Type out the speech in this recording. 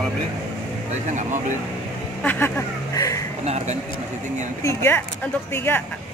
Kalau beli, tadi saya nggak mau beli. Karena harganya masih tinggi. Tiga, untuk tiga.